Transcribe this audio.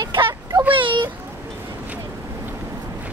Kakawee.